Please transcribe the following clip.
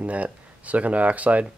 That silicon dioxide.